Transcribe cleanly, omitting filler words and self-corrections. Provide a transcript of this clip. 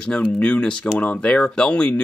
no newness going on there. The only